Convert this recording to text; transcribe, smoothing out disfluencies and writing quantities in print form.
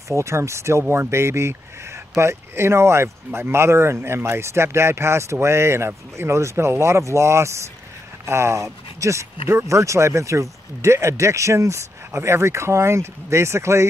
Full-term stillborn baby. But, you know, my mother and my stepdad passed away, and I've, you know, there's been a lot of loss. Just virtually, I've been through addictions of every kind, basically.